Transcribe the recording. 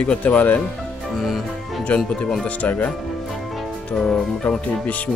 করতে পারেন, জনপ্রতি 50 টাকা। তো মোটামুটি 20।